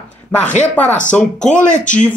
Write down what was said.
na reparação coletiva.